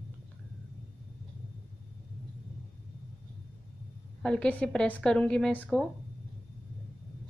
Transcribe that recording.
हल्के से प्रेस करूँगी मैं इसको।